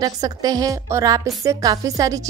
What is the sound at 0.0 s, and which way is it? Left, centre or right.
A woman's voice, centre.